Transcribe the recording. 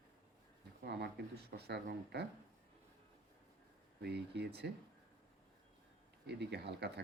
দেখো আমার কিন্তু শসার রঙটা হয়ে গিয়েছে, এদিকে হালকা।